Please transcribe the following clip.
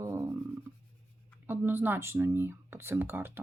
Однозначно ні по цим картам.